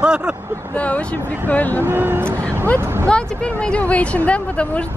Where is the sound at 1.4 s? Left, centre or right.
Left.